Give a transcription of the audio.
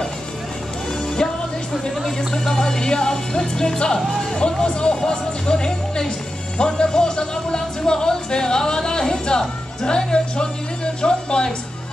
Ja, und ich befinde mich jetzt mittlerweile hier am Fritz Blitzer und muss aufpassen, dass ich von hinten nicht von der Vorstadtambulanz überrollt wäre. Aber dahinter drängeln schon die Little John Bikes.